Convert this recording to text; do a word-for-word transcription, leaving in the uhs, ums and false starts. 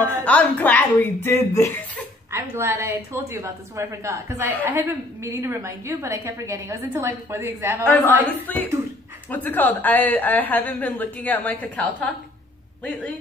I'm glad we did this. I'm glad I told you about this before I forgot, because I, I had been meaning to remind you, but I kept forgetting. It was until like before the exam. I was I'm like, honestly, dude, what's it called? I, I haven't been looking at my KakaoTalk lately.